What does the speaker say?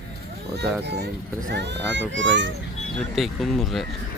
ஒரு ஆட்களையும் பெருசாக ஆட்கள் குறைவு. ரித்திக் கும்பிட்றார்.